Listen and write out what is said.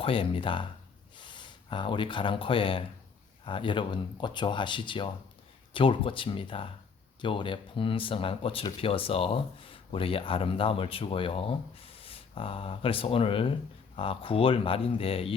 코에입니다. 우리 카랑코에 여러분 꽃 좋아하시죠? 겨울꽃입니다. 겨울에 풍성한 꽃을 피워서 우리에게 아름다움을 주고요. 그래서 오늘 9월 말인데.